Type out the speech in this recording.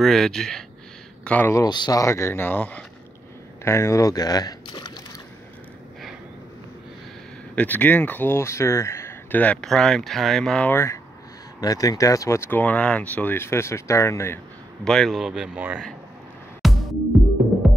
Bridge. Caught a little sauger now. Tiny little guy. It's getting closer to that prime time hour, and I think that's what's going on. So these fish are starting to bite a little bit more.